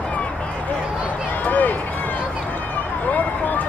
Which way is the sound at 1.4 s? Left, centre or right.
Left.